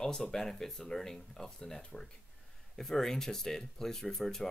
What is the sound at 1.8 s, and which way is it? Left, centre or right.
Speech, left.